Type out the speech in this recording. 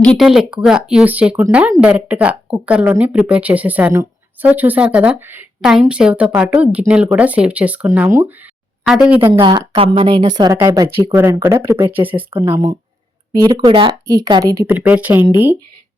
గిన్నెలు ఎక్కువగా యూస్ చేయకుండా డైరెక్ట్గా కుక్కర్లోనే ప్రిపేర్ చేసేసాను. సో చూసారు కదా, టైం సేవ్తో పాటు గిన్నెలు కూడా సేవ్ చేసుకున్నాము. అదేవిధంగా కమ్మనైన సొరకాయ బజ్జీ కూరను కూడా ప్రిపేర్ చేసేసుకున్నాము. మీరు కూడా ఈ కర్రీని ప్రిపేర్ చేయండి.